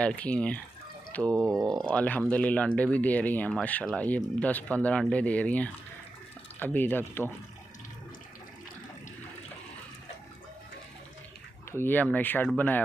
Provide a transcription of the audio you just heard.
की हैं तो अल्हम्दुलिल्लाह अंडे भी दे रही हैं माशाल्लाह। ये 10-15 अंडे दे रही हैं अभी तक। तो ये हमने शेड बनाया।